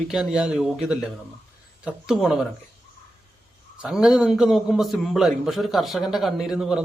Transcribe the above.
ജീവിക്കാൻ ഇയാൾ യോഗ്യതല്ല അവനൊന്നും, ചത്തുപോണവനൊക്കെ. സംഗതി നിങ്ങൾക്ക് നോക്കുമ്പോൾ സിമ്പിളായിരിക്കും, പക്ഷെ ഒരു കർഷകന്റെ കണ്ണീരെന്ന് പറയുന്നത്.